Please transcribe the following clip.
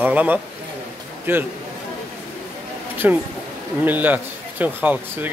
Ağlama. Gör, bütün millət, bütün xalq sizi.